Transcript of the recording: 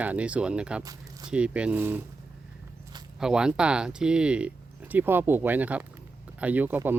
าศในสวนนะครับ ที่เป็น ผักหวานป่าที่พ่อปลูกไว้นะครับ อายุก็ประมาณ